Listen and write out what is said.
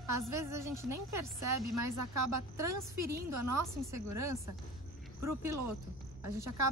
Às vezes a gente nem percebe, mas acaba transferindo a nossa insegurança para o piloto. A gente acaba